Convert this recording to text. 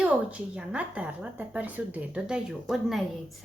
Овочі я натерла, тепер сюди додаю одне яйце.